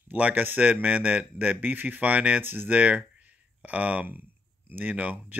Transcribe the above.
Like I said, man, that Beefy Finance is there. You know,